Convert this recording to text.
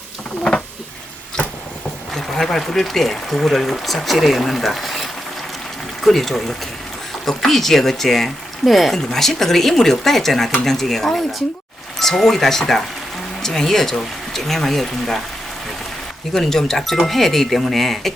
이제 발발 끓을 때 두부를 싹 찔러 넣는다. 끓여줘 이렇게. 또 비지에 그치? 네. 근데 맛있다 그래. 이물이 없다 했잖아 된장찌개가. 내가. 아유, 친구. 소고기 다시다. 찜에 이어줘. 찜에만 이어준다. 여기. 이거는 좀 짭조름해야 되기 때문에.